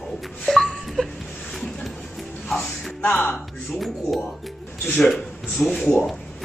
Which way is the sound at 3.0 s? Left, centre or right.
Left.